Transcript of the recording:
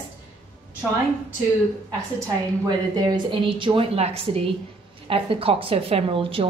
Trying to ascertain whether there is any joint laxity at the coxofemoral joint.